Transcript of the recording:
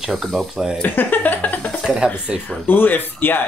Chocobo play. You know, it's got to have a safe word. Ooh, if